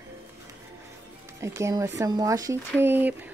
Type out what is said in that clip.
Again with some washi tape.